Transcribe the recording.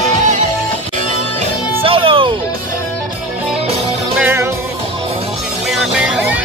Solo!